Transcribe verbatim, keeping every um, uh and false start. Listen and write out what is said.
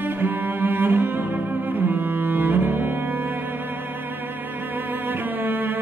(no speech)